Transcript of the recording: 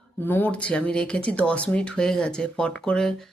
নড়ছে। আমি রেখেছি 10 মিনিট হয়ে গেছে, ফট করে।